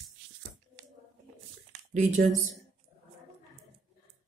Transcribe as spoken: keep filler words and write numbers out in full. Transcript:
Reasons.